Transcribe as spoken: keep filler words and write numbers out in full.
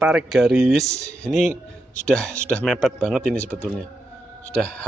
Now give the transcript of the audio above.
Tarik garis, ini sudah sudah mepet banget ini sebetulnya. Sudah.